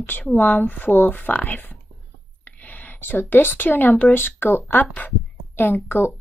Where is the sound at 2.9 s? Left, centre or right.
Left.